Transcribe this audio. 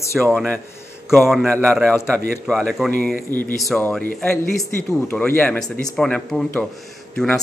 Con la realtà virtuale, con i visori. E l'istituto, lo IEMES, dispone appunto di una